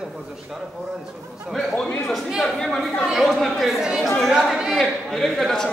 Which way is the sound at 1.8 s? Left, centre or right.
Left.